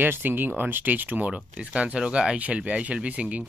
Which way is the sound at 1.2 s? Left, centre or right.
Right.